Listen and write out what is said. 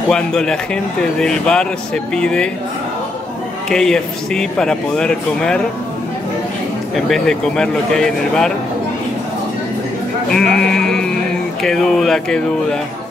Cuando la gente del bar se pide KFC para poder comer, en vez de comer lo que hay en el bar. Qué duda, qué duda.